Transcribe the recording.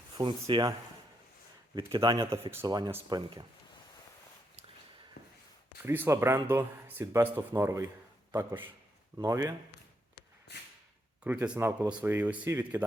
Функція відкидання та фіксування спинки. Крісла бренду Seatbest of Norway також нові. Крутяться навколо своєї осі, відкидання.